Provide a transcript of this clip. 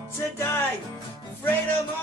Today, freedom.